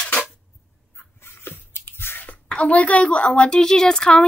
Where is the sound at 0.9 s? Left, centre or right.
Left.